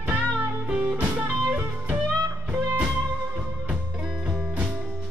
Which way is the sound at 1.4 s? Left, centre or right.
Right.